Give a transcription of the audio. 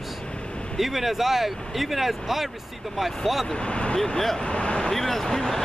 Even as I received of my Father. Yeah. Even as we